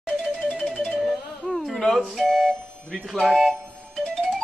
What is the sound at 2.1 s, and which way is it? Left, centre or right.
Speech, centre.